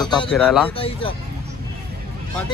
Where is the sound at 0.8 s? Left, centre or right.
Centre.